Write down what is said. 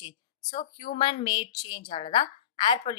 So human mat சேஞ்சால தான் ஏர்.